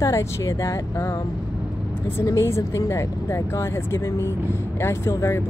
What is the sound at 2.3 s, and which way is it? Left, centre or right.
Speech, left.